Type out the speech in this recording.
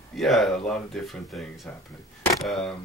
Yeah, a lot of different things happening.